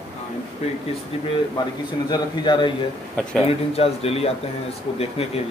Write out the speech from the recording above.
इन पे की स्थिति पे बारीकी से नज़र रखी जा रही है। अच्छा। Unit in charge daily आते हैं इसको देखने के।